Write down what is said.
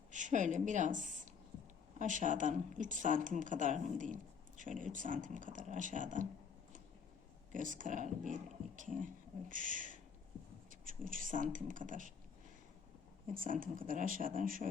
Şöyle biraz aşağıdan 3 santim kadar mı diyeyim? Şöyle 3 santim kadar aşağıdan göz kararı 1, 2, 3, 2,5, 3 santim kadar. 3 santim kadar aşağıdan şöyle.